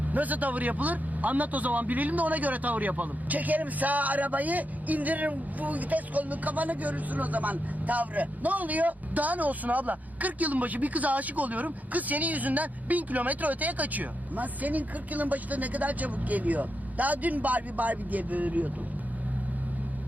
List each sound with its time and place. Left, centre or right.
0.1 s a man's voice: right